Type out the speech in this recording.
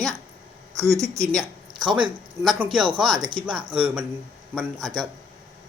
เนี้ย คือที่กินเนี่ยเขาไม่นักท่องเที่ยวเขาอาจจะคิดว่า เออมันอาจจะ